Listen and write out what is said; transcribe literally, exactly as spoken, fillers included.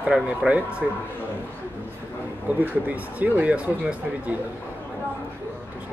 Астральные проекции, выходы из тела и осознанное сновидение. То есть.